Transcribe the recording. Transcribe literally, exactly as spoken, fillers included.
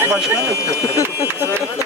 Başkanım.